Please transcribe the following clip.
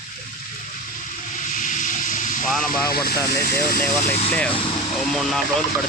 వాన బాగా పడుతుంది. దేవుని దయ వల్ల ఇట్లే ఓ 3-4 రోజులు పడితే.